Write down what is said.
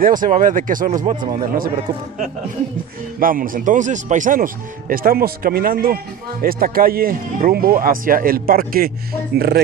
Video se va a ver de qué son los botes, Manuel, no se preocupe. Vámonos entonces, paisanos, estamos caminando esta calle rumbo hacia el Parque.